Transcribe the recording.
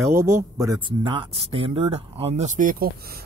Available, but it's not standard on this vehicle.